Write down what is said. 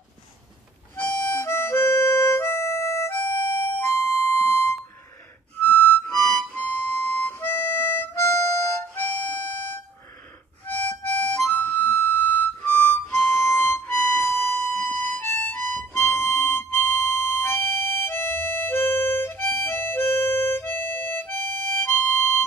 (no speech)